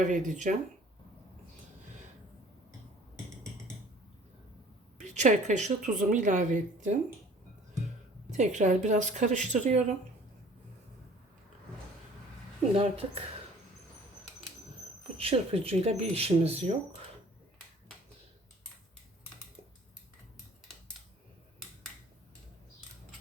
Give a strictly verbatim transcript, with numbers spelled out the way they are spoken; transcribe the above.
Edeceğim. Bir çay kaşığı tuzumu ilave ettim. Tekrar biraz karıştırıyorum. Şimdi artık bu çırpıcıyla bir işimiz yok.